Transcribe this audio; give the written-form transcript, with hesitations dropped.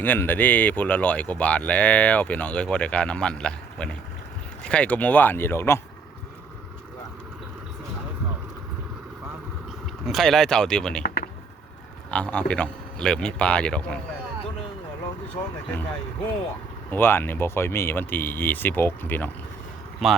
เงินละเด้ ผู้ละ 100 กว่าบาทแล้วพี่น้องเอ้ย พอได้ค่าน้ำมันละมื้อนี้ ไคกว่าเมื่อวานอยู่ดอกเนาะ มันไคหลายเท่าติมื้อนี้ เอาพี่น้อง เริ่มมีปลาอยู่ดอกมื้อนี้ ตัวหนึ่ง ลองที่สองในไกลๆ โอ้ เมื่อวานนี่บ่ค่อยมี วันที่ 26 พี่น้อง มา